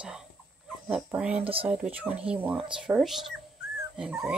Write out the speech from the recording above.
Let Brian decide which one he wants first. And